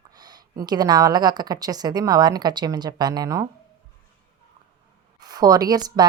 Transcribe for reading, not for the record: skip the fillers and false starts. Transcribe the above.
ఇంక ఇది నా వల్ల కాక కట్ చేసేది, మా వారిని కట్ చేయమని చెప్పాను నేను. 4 years back.